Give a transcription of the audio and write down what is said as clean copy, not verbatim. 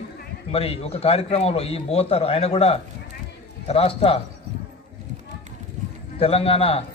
మరి ఒక కార్యక్రమంలో ఈ బోతర్ ఆయన కూడా రాష్ట్ర తెలంగాణ.